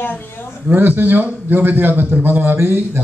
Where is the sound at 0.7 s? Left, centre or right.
Right.